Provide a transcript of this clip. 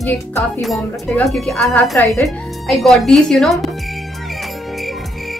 ये काफ़ी वार्म रखेगा क्योंकि I have tried it. I got these.